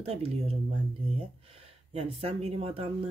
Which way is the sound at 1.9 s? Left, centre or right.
Right.